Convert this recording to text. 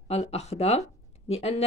الأخضر، لأن.